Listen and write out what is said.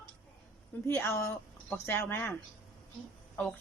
คุณพี่เอาปักแซวไหมอะ เอา